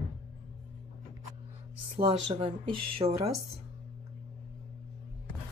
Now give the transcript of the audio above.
Слаживаем еще раз.